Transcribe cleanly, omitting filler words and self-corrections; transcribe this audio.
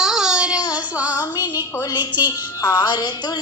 స్వామిని కొలిచి హారతులు.